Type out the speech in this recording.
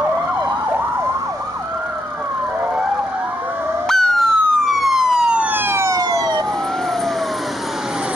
(no speech)